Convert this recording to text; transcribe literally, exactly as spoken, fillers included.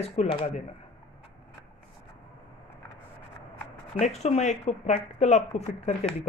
इसको लगा देना। नेक्स्ट मैं एक प्रैक्टिकल आपको फिट करके दिखा।